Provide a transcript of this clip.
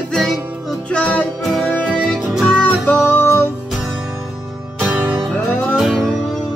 Think they'll try to break my balls? Oh.